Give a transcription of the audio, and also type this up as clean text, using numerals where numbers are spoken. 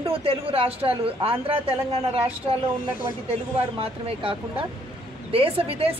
తెలుగు రాష్ట్రాలు, ఆంధ్ర తెలంగాణ రాష్ట్రాల్లో ఉన్నటువంటి తెలుగువారు మాత్రమే కాకుండా దేశ విదేశ.